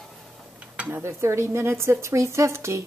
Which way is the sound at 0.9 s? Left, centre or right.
Right.